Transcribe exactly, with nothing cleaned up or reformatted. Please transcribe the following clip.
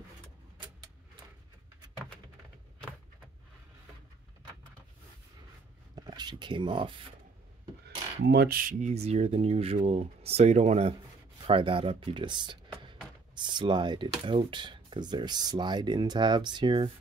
Actually came off much easier than usual. So you don't want to pry that up, you just slide it out because there's slide in tabs here.